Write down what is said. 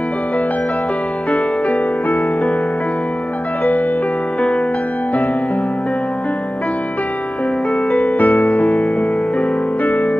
(no speech)